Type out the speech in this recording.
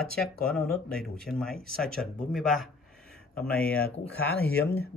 Check có nốt đầy đủ trên máy, size chuẩn 43. Dòng này cũng khá là hiếm nhé.